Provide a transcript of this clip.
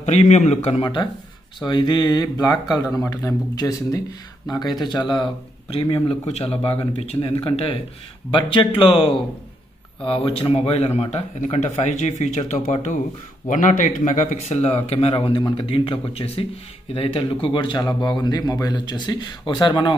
Premium look అనమాట. So ఇది black colour అనమాట నేను బుక్ చేసింది. నాకైతే చాలా ప్రీమియం లుక్ చాలా బాగా అనిపించింది, ఎందుకంటే బడ్జెట్లో వచ్చిన మొబైల్ అనమాట. ఎందుకంటే 5G ఫీచర్తో పాటు 108 మెగాపిక్సెల్ కెమెరా ఉంది మనకి దీంట్లోకి వచ్చేసి. ఇదైతే లుక్ కూడా చాలా బాగుంది మొబైల్ వచ్చేసి. ఒకసారి మనం